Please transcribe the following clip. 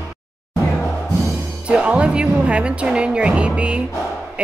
To all of you who haven't turned in your EB,